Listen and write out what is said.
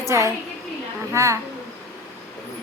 જાય. હા.